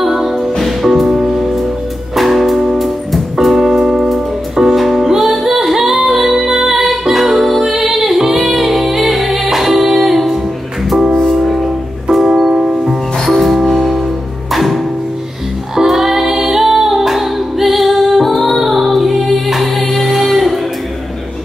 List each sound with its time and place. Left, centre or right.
0.0 s music: centre
13.2 s music: centre